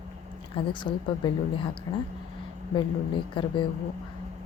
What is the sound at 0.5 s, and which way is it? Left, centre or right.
A woman's voice, centre.